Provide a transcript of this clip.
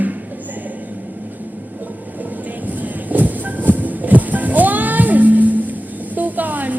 อ้วน ดูก่อน